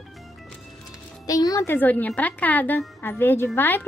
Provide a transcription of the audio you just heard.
Tem uma tesourinha pra cada, a verde vai pro